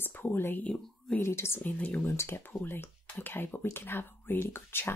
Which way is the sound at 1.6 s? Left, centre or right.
Left.